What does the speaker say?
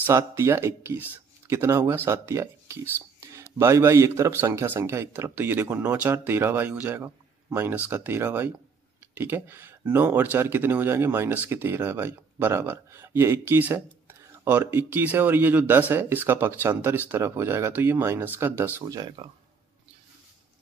7 तिया 21, कितना हुआ 7 तिया 21। बाई बाई एक तरफ, संख्या संख्या एक तरफ, तो ये देखो 9 4 13 वाई हो जाएगा, माइनस का 13 वाई, ठीक है। 9 और 4 कितने हो जाएंगे, माइनस के 13 वाई बराबर, ये 21 है और 21 है और ये जो 10 है इसका पक्षांतर इस तरफ हो जाएगा, तो ये माइनस का 10 हो जाएगा।